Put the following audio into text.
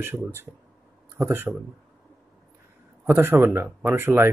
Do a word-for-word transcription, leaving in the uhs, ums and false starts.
বলছি, হতাশ হবেন না, হতাশ হবেন না। মানুষের লাইফ।